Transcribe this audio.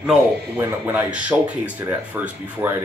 No, when I showcased it at first before I